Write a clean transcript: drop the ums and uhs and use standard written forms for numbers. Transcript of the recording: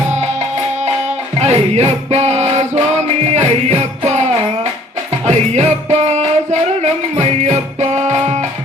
Ayyappa Swami Ayyappa, Ayyappa சரணம் ஐயப்பா.